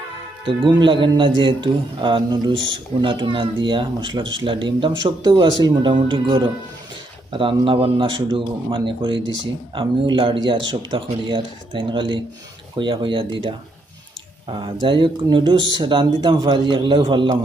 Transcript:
তো ঘুম লাগের না যেহেতু, আর নুডলস উনা টুনা দিয়া মশলা টশলা ডিম টাম সবটাও আছিল মোটামুটি গরো। রান্না বান্না শুরু মানে করি দিছি। আমিও লাড়িয়ার সপ্তাহ করিয়ার, তাইন খালি কইয়া কইয়া দিরা। যাই হোক, নুডলস রান্ধিতাম পারি, একলাও পারলাম।